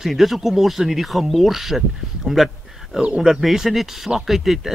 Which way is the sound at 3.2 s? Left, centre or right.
Centre.